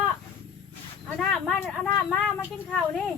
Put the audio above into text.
เอาน้ำมา เอาน้ำมา มากินข้าวนี่